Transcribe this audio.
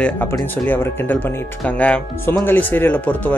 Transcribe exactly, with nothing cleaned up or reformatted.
அப்படின்னு சொல்லி அவரை கிண்டல் பண்ணிட்டு இருக்காங்க. சுமங்கலி சீரியலை பொறுத்த